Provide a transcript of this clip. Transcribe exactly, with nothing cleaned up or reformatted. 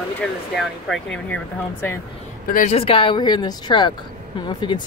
Let me turn this down. You probably can't even hear what the hell I'm saying. But there's this guy over here in this truck. I don't know if you can see.